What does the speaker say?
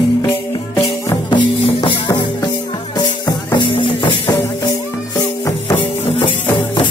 (no speech)